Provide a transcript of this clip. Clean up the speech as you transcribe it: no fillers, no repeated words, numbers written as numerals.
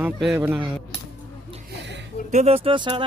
पे बना। तो दोस्तों सारा।